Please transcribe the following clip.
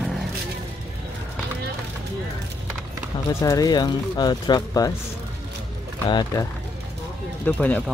Aku cari yang truck bus, nggak ada. Itu banyak banget.